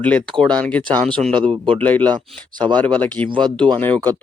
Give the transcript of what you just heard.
ఎత్తుకోవడానికి chance ఉండదు. బొడ్ల ఇట్లా సవారి వాళ్ళకి ఇవ్వద్దు అనే ఒక.